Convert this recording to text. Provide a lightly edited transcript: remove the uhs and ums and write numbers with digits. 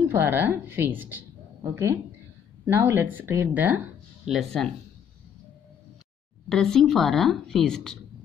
For a feast. Okay, now let's read the lesson. Dressing for a feast.